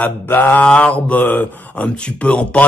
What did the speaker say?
Barbe, un petit peu en pas.